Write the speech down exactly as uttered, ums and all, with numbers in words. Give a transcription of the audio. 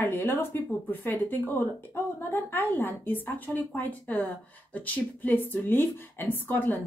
A lot of people prefer, they think, oh, oh, Northern Ireland is actually quite a, a cheap place to live, and Scotland.